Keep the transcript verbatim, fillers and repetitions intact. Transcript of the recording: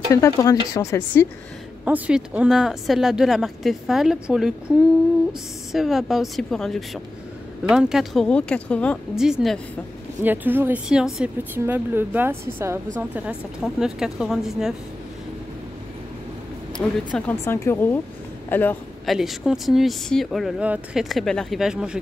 Fonctionne pas pour induction celle-ci. Ensuite, on a celle-là de la marque Tefal. Pour le coup, ça va pas aussi pour induction. vingt-quatre euros quatre-vingt-dix-neuf. Il y a toujours ici hein, ces petits meubles bas, si ça vous intéresse, à trente-neuf quatre-vingt-dix-neuf au lieu de cinquante-cinq euros. Alors, allez, je continue ici. Oh là là, très très bel arrivage. Moi, je